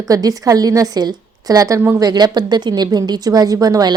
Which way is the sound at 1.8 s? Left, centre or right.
Right.